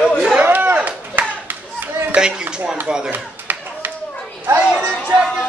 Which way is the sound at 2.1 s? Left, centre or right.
Right.